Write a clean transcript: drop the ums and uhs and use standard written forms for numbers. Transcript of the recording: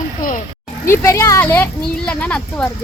நீ பெரிய ஆளு, நீ இல்லைன்னா நத்து வருது.